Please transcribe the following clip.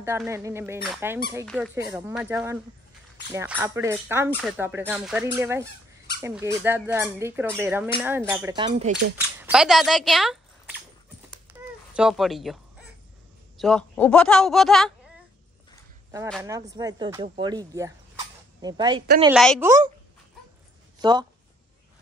દાદાને એને બેને ટાઈમ થઈ ગયો છે રમવા જવાનો, ને આપણે કામ છે તો આપણે કામ કરી લેવાય. કેમ કે દાદા અને દીકરો બે રમીને આવે ને તો આપણે કામ થઈ જાય. ભાઈ દાદા ક્યાં? જો પડી ગયો, જો ઊભો થા, ઊભો થા. તમારા નક્ષભાઈ તો જો પડી ગયા ને. ભાઈ તને લાગ્યું? જો.